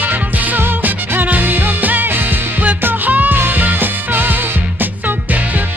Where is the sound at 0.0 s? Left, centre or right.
Right.